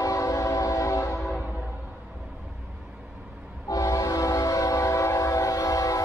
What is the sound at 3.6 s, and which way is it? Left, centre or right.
Train, left.